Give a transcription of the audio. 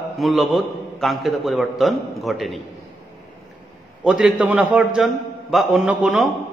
মূল্যবোধ কাঙ্ক্ষিত পরিবর্তন ঘটেনি। অতিরিক্ত মুনাফা অর্জন বা অন্য কোনো